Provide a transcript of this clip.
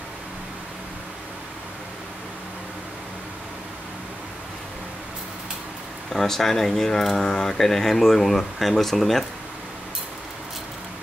Rồi size này như là cây này 20 mọi người, 20 cm.